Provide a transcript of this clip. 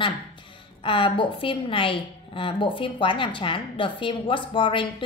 5. Bộ phim quá nhàm chán. The film was boring.